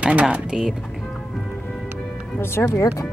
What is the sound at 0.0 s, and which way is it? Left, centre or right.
Speech, right.